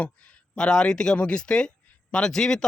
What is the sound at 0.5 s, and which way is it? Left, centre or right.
A man's voice, centre.